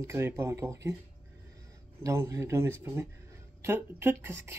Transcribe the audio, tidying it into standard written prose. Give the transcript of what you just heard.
Ne créez pas encore, ok? Donc, je dois m'exprimer. Tout ce qui